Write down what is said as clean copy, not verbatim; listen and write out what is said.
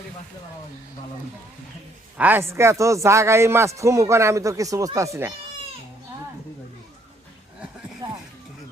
আজকে তো জাগাই মাছ থুমু কেন আমি তো কিছু বুঝতেছি না।